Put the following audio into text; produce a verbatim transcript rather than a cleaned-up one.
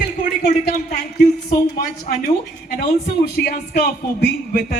കൂടി കൊടുക്കാം. Thank you so much, Anu, and also ഷിയാസ്ക, for being with.